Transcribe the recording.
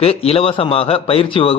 இலவசமாக பயிற்சி வகுப்பு.